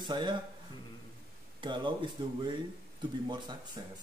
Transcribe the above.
Saya galau is the way to be more success.